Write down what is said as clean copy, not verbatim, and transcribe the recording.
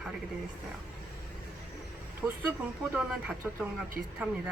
다르게 되어 있어요. 도수 분포도는 다초점과 비슷합니다.